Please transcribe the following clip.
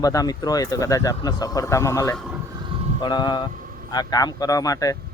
બધા મિત્રો હોય તો કદાચ આપને સફળતામાં મળે, પણ આ કામ કરવા માટે.